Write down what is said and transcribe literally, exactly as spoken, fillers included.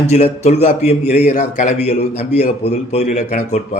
அஞ்சுல தொல்காப்பியம் இறையறார் களவியலு நம்பியக பொருள் பொருளிலக்கண கோட்பாடு.